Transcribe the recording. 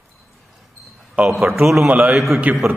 او په ټولو ملائکو کې پر.